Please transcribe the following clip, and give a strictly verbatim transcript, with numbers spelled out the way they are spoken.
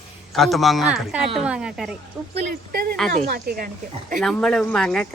കാട്ടുമാങ്ങ കറി. കാട്ടുമാങ്ങ കറി ഉപ്പിലിട്ടത് ഇന്ന് അമ്മാക്കി കാണിക്കും. നമ്മൾ മാങ്ങ.